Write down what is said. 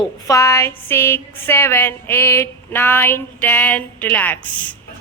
5, 6, 7, 8, 9, 10. Relax.